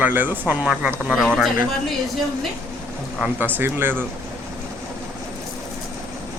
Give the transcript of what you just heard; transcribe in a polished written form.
లేదు, ఫోన్ మాట్లాడుతున్నారు ఎవరండి? తెల్లవారులు ఏసే ఉంది. అంత సీన్ లేదు.